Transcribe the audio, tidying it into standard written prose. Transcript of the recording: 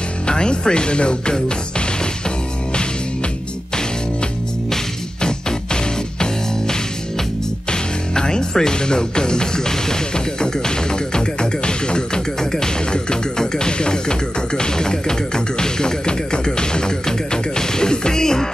I ain't afraid of no ghosts. I ain't afraid of no ghosts.